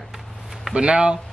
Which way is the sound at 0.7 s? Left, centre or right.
Right.